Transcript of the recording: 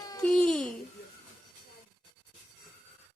কি?